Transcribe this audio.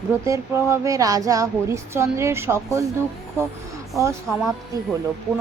ব্রতের প্রভাবে রাজা হরিশ্চন্দ্রের সকল দুঃখ সমাপ্তি হলো।